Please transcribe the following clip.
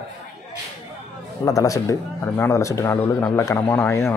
நல்லா தலை செட்டு, அருமையான தலை செட்டு, 4 உள்ளுக்கு நல்ல கனமான ஆயுதம்.